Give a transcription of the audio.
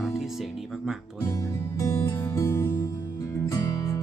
ที่เสียงดีมากๆตัวหนึ่งนะ